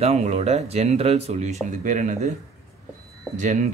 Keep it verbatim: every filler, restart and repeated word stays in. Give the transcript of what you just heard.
தான் உங்களோட general solution. இதுக்கு பேர் என்னது? ஜென்ரல்.